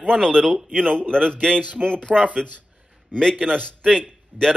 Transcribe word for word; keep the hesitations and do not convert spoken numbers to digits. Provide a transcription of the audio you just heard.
Run a little, you know, let us gain small profits, making us think that.